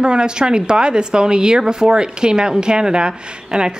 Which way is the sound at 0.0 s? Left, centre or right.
Centre.